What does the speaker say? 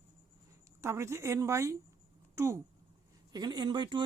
তারপরে হচ্ছে N by two, এখানে N by two.